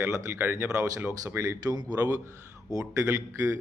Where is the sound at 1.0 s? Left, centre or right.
Right.